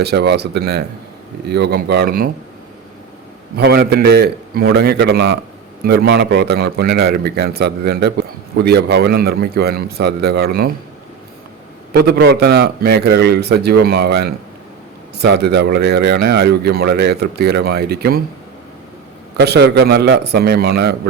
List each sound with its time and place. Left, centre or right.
0.0 s a man's voice: right
3.5 s a man's voice: right
11.9 s a man's voice: right
19.4 s a man's voice: right